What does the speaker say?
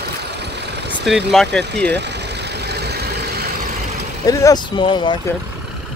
Street market here. It is a small market.